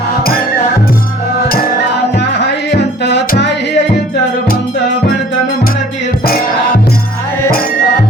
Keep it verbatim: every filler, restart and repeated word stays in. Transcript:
ನಾಯಿ ಅಂತ ತಾಯಿ ಇದ್ದರು ಬಂದ ಬಡತನ ಮಾಡತಿದ್ದ.